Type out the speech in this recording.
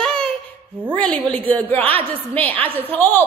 Really, really good, girl. I just hope.